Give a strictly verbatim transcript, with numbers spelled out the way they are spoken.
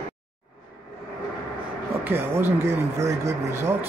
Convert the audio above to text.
Okay, I wasn't getting very good results.